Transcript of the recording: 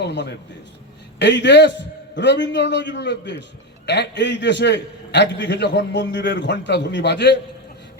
মুসলমানের দেশ, এই দেশ রবীন্দ্র নজরুলের দেশ। এই দেশে একদিকে যখন মন্দিরের ঘণ্টাধ্বনি বাজে,